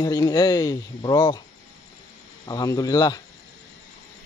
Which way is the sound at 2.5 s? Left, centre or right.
Centre.